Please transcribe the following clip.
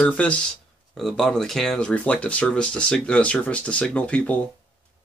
Surface, or the bottom of the can is reflective surface to signal people.